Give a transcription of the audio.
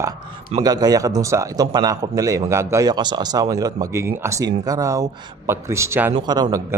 Magagaya ka dun sa, itong panakot nila eh, magagaya ka sa asawa nila at magiging asin ka raw, pag Kristiyano ka raw,